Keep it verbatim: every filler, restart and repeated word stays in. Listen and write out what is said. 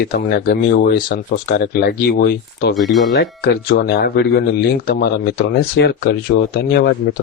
તમને ગમી હોય, સંતોષકારક લાગી હોય તો વિડીયો લાઈક કરજો અને આ વિડીયોની લિંક તમારા મિત્રોને શેર કરજો. ધન્યવાદ મિત્રો.